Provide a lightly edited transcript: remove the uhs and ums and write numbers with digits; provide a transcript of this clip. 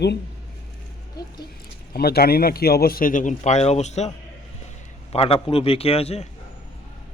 দেখুন, আমরা জানি না কি অবস্থায়, দেখুন পায়ের অবস্থা, পাটা পুরো বেঁকে আছে।